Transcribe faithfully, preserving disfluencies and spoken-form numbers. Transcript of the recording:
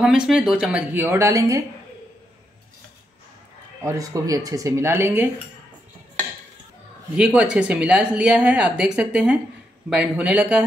हम इसमें दो चम्मच घी और डालेंगे और इसको भी अच्छे से मिला लेंगे। घी को अच्छे से मिला लिया है, आप देख सकते हैं बाइंड होने लगा है।